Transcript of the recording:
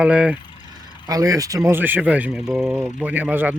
ale jeszcze może się weźmie, bo nie ma żadnych.